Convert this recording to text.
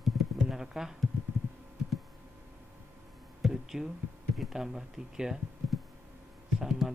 Benarkah 7 ditambah 3 sama